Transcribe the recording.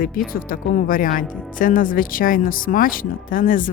Піцу в такому варіанті. Це надзвичайно смачно та незвично.